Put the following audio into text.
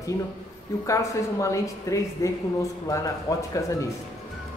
Aquino e o Carlos fez uma lente 3D conosco lá na Óticas Alice.